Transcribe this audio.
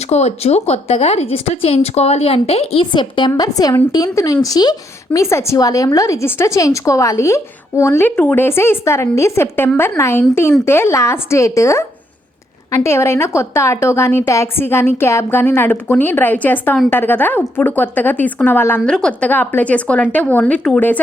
చేయించుకోవచ్చు. కొత్తగా రిజిస్టర్ చేయించుకోవాలి అంటే ఈ సెప్టెంబర్ 17th నుంచి మీ సచివాలయంలో రిజిస్టర్ చేయించుకోవాలి. ఓన్లీ 2 డేసే ఇస్తారండి. September 19th last date. అంటే ఎవరైనా కొత్త ఆటో కానీ, ట్యాక్సీ కానీ, క్యాబ్ కానీ నడుపుకుని డ్రైవ్ చేస్తూ ఉంటారు కదా, ఇప్పుడు కొత్తగా తీసుకున్న వాళ్ళందరూ కొత్తగా అప్లై చేసుకోవాలంటే ఓన్లీ 2 డేసే.